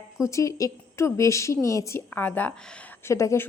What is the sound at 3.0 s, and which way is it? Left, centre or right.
Speech, left.